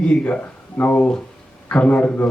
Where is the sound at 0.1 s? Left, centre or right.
Left.